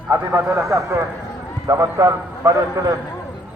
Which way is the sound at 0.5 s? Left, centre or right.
Right.